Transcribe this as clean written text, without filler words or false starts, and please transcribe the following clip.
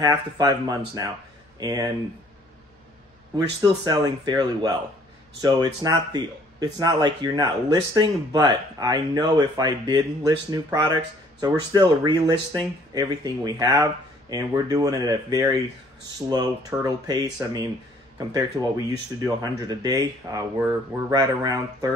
Half to 5 months now, and we're still selling fairly well. So it's not like you're not listing, but I know if I did list new products, so we're still relisting everything we have, and we're doing it at a very slow turtle pace. I mean, compared to what we used to do 100 a day, we're right around